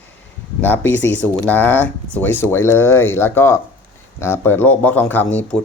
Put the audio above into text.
นะปี 40 นะ สวยๆเลย แล้วก็ นะเปิดโลกบล็อกทองคำนี้พุทธ